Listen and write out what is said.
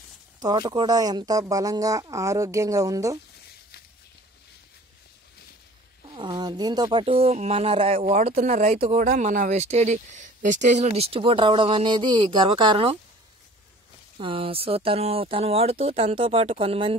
తోట కూడా ఎంత బలంగా ఆరోగ్యంగా ఉందో. దీంతోపాటు మన వాడుతున్న రైతు కూడా మన వెస్టేజ్లో డిస్ట్రిబ్యూటర్ అవడం అనేది గర్వకారణం. సో తను వాడుతూ తనతో పాటు కొంతమంది.